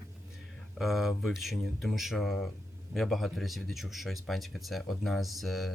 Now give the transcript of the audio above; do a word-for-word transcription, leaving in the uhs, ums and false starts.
Е, вивченні, тому що я багато разів де чув, що іспанська — це одна з.